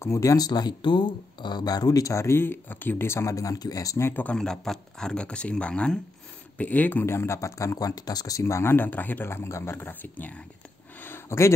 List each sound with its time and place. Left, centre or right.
0.0 s speech: left
0.5 s speech: left
4.0 s speech: left
4.3 s speech: centre; by 7.2 s left
7.2 s speech: left
11.0 s a sound: left